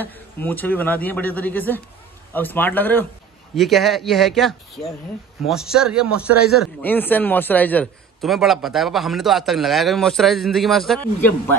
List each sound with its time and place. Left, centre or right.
0.0 s a man's voice: centre